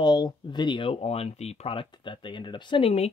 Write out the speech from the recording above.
Haul video on the product that they ended up sending me.